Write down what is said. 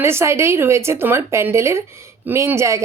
সাইডেই রয়েছে তোমার প্যান্ডেলের মেন জায়গা।